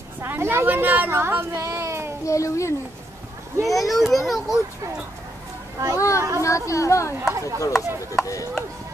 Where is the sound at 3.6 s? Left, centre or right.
Centre.